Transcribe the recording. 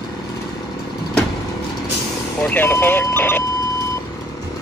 4 channel 4.